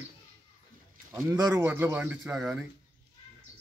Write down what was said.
అందరూ వడ్లు పండించినా కానీ.